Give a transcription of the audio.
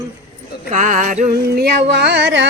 ಕಾರುಣ್ಯವಾರ.